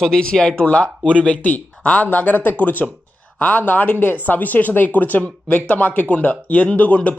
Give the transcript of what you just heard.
സ്വദേശിയായിട്ടുള്ള ഒരു വ്യക്തി ആ നഗരത്തെക്കുറിച്ചും ആ നാടിൻ്റെ സവിശേഷതയെക്കുറിച്ചും വ്യക്തമാക്കിക്കൊണ്ട് എന്തുകൊണ്ട്